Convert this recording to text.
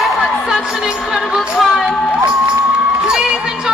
Had such an incredible time. Please enjoy.